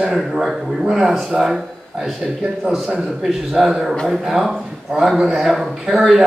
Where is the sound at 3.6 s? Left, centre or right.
Centre.